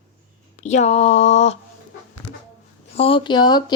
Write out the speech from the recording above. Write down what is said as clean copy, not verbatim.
Ya. Yok yok.